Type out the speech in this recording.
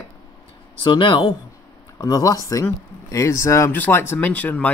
So now, and the last thing is, just like to mention my